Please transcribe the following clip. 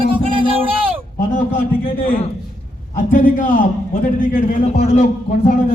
మన యొక్క టికెట్ అత్యధిక మొదటి టికెట్ వేలంపాటలో కొనసాగడం.